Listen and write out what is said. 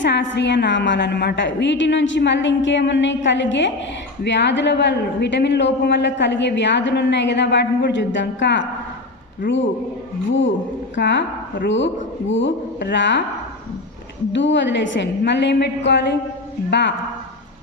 శాస్త్రీయ నామాలు అనమాట. వీటి నుంచి మళ్ళీ ఇంకేమున్నాయి? కలిగే వ్యాధుల వల్ల, విటమిన్ లోపం వల్ల కలిగే వ్యాధులు ఉన్నాయి కదా, వాటిని కూడా చూద్దాం. క రు వు, క రు వు రా దు వదిలేసేయండి. మళ్ళీ ఏం పెట్టుకోవాలి? బా.